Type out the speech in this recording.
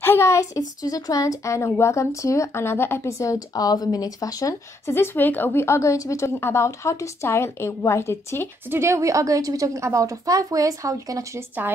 Hey guys, it's To The Trend and welcome to another episode of Minute Fashion. So this week we are going to be talking about how to style a white tee. So today we are going to be talking about 5 ways how you can actually style